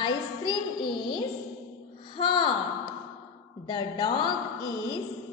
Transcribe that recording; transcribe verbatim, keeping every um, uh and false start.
Ice cream is hot. The dog is.